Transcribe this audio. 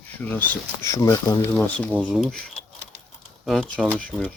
Şurası, şu mekanizması bozulmuş. Ha, çalışmıyor.